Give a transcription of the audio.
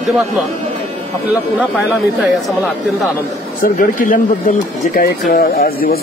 माध्यमातून आपल्याला पुन्हा पाहायला मिळत आहे याचा मला अत्यंत आनंद आहे. सर, गड किल्ल्यांबद्दल जे काय एक आज दिवस.